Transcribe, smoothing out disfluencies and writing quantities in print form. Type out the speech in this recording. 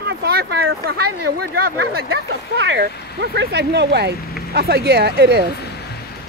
I'm a firefighter for Highland. We're driving. I was like, that's a fire. My friend's like, no way. I was like, yeah, it is.